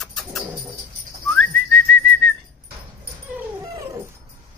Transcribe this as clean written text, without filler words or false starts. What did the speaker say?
(no speech)